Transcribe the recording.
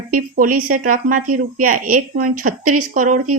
પોલીસે ટ્રકમાંથી રૂપિયા 1.36 કરોડથી.